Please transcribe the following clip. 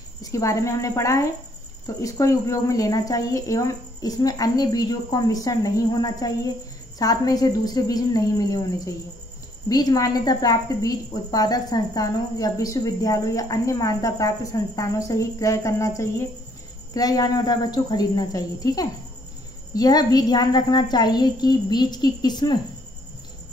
इसके बारे में हमने पढ़ा है, तो इसको ही उपयोग में लेना चाहिए एवं इसमें अन्य बीजों का मिश्रण नहीं होना चाहिए, साथ में इसे दूसरे बीज नहीं मिले होने चाहिए। बीज मान्यता प्राप्त बीज उत्पादक संस्थानों या विश्वविद्यालयों या अन्य मान्यता प्राप्त संस्थानों से ही क्रय करना चाहिए। क्रय यानी होता है बच्चों खरीदना चाहिए, ठीक है। यह भी ध्यान रखना चाहिए कि बीज की किस्म।